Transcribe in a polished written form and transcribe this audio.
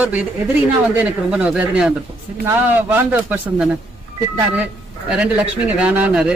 ஒரு எதிரினா வந்து எனக்கு ரொம்ப வேதனையா இருந்திருக்கும். சரி, நான் வாழ்ந்த ஒரு பர்சன் தானே. திட்டினாரு, 2 லட்சுமிங்க வேணான்னாரு.